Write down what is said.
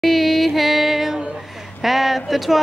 We hail at the